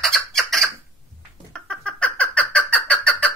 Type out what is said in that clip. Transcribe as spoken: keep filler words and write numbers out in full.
(no speech)